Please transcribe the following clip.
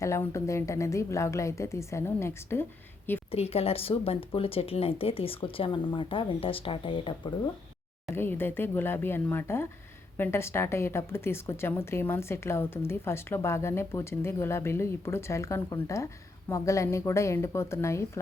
ఎలా ఉంటుంది ఏంటనేది బ్లాగ్లో అయితే తీశాను. నెక్స్ట్ ఈ 3 కలర్స్ బంతిపూల చెట్లను అయితే తీసుకొచ్చామన్నమాట వింటర్ స్టార్ట్ అయ్యేటప్పుడు. అలాగే ఇదైతే గులాబీ అనమాట. వింటర్ స్టార్ట్ అయ్యేటప్పుడు తీసుకొచ్చాము. 3 మంత్స్ ఇట్లా అవుతుంది. ఫస్ట్లో బాగానే పూచింది గులాబీలు. ఇప్పుడు చలికనుకుంటా మొగ్గలన్నీ కూడా ఎండిపోతున్నాయి.